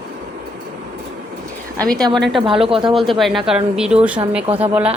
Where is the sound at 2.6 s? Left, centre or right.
Right.